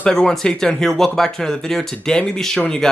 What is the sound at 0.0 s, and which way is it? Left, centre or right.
Speech, centre.